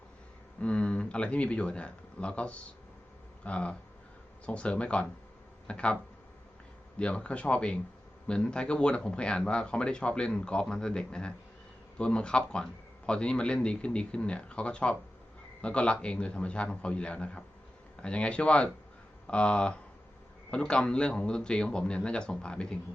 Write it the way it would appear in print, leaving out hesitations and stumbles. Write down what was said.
อะไรที่มีประโยชน์เนี่ยเราก็ ส่งเสริมไปก่อน นะครับ เดี๋ยวเขาชอบเอง เหมือนไทเกอร์วูดผมเคยอ่านว่าเขาไม่ได้ชอบเล่นกอล์ฟมาตั้งแต่เด็กนะฮะ โดนบังคับก่อน พอทีนี้มันเล่นดีขึ้นดีขึ้นเนี่ยเขาก็ชอบ แล้วก็รักเองโดยธรรมชาติของเขาอยู่แล้วนะครับ ยังไงเชื่อว่า พันธุกรรมเรื่องของดนตรีของผมเนี่ยน่าจะส่งผ่านไปถึง